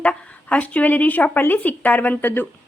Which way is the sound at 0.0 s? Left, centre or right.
Left.